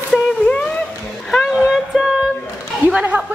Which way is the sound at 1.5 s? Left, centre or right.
Centre.